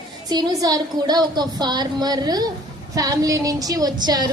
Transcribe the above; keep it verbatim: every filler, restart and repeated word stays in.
Scene sir కూడా ఒక farmer family నుంచి వచ్చారు.